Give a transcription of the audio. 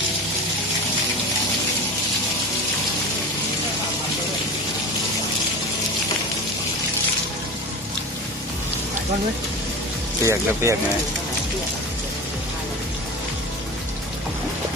เปียกจะเปียกไง